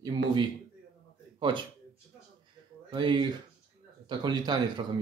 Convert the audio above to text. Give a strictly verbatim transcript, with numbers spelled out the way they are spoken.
I mówi, chodź. No i taką litanię trochę mi.